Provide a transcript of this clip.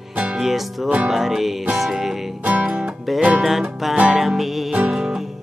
Y esto parece verdad para mí.